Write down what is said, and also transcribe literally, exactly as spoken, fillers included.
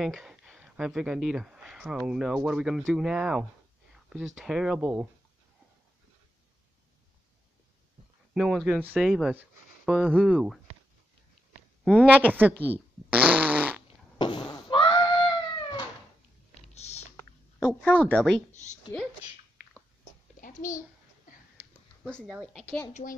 Think I think I need a. Oh no, what are we gonna do now? This is terrible. No one's gonna save us. But who? Nagatsuki. Oh, hello, Dudley. Stitch? That's me. Listen, Dudley, I can't join.